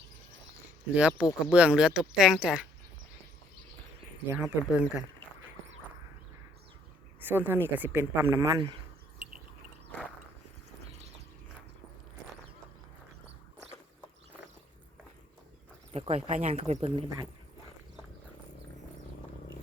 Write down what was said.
เหลือปูกระเบื้องเหลือตกแต่งจ้ะ เดี๋ยวเราไปเบิ่งกัน โซนทางนี้ก็สิเป็นปั๊มน้ำมัน เดี๋ยวก่อยพายางเข้าไปเบิ่งในบ้าน